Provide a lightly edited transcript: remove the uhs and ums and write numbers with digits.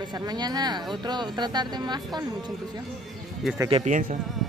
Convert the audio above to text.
Empezar mañana otra tarde más con mucho entusiasmo. ¿Y usted qué piensa?